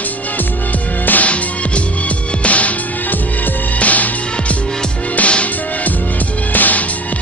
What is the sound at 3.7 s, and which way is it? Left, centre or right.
Music, left.